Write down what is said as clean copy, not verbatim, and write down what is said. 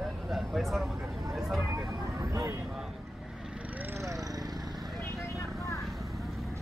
پیسه را بگیر، پیسه را بگیر.